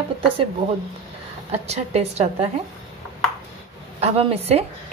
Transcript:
पत्ता से बहुत अच्छा टेस्ट आता है। अब हम इसे